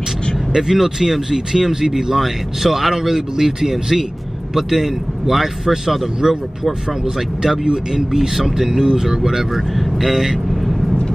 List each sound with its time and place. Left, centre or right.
0.6 s speech: centre
7.7 s speech: centre